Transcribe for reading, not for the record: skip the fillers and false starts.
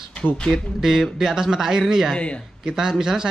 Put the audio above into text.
bukit, di atas mata air ini ya. Iya. Kita misalnya